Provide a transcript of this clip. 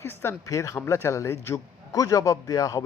পাকিস্তান ফের হামলা চালালে যোগ্য জবাব দেওয়া হবে।